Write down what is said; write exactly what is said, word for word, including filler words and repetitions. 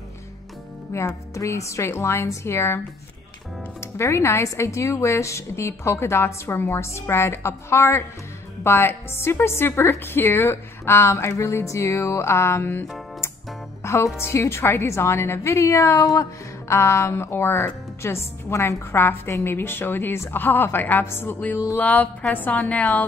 We have three straight lines here. Very nice. I do wish the polka dots were more spread apart, but super, super cute. Um, I really do um, hope to try these on in a video, um, or just when I'm crafting, maybe show these off. I absolutely love press-on nails.